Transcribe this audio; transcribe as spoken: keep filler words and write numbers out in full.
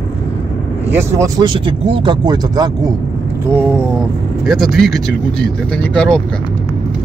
Если вот слышите гул какой-то, да, гул, то это двигатель гудит, это не коробка.